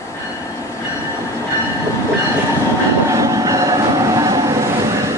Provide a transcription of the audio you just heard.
(no speech)